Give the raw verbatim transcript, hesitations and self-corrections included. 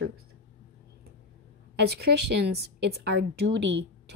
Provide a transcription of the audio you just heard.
Truth. As Christians, it's our duty to